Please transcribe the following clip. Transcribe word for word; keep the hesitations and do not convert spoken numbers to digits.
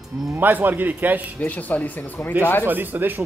Mais um Arguile Cast. Deixa sua lista aí nos comentários. Deixa sua lista, deixa um